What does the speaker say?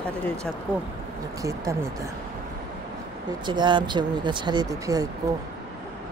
자리를 잡고 이렇게 있답니다. 일찌감치 보니까 자리도 비어있고.